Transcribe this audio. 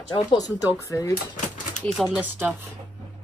I bought some dog food. He's on this stuff.